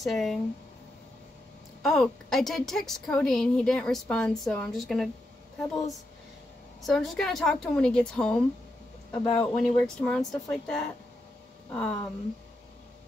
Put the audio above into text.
Saying, oh, I did text Cody and he didn't respond, so I'm just gonna Pebbles. So I'm just gonna talk to him when he gets home about when he works tomorrow and stuff like that.